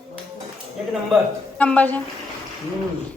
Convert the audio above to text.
એક number. Number છે.